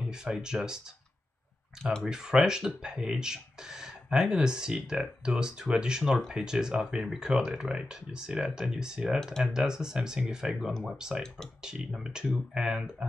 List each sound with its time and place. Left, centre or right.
0.1 s speech: centre
2.0 s speech: centre